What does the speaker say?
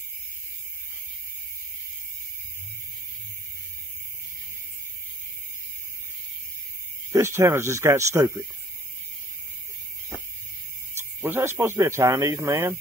This channel just got stupid. Was that supposed to be a Chinese man?